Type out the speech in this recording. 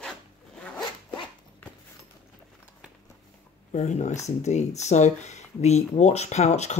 Very nice indeed. So the watch pouch